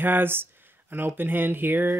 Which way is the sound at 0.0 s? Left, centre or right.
Right.